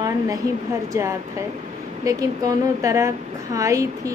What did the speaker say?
नहीं भर जात है, लेकिन कौनो तरह खाई थी।